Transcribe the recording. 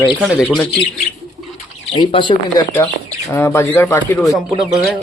এখানে দেখুন একটি এই পাশেও কিন্তু একটা বাজিগার পাখি রয়েছে, সম্পূর্ণভাবে।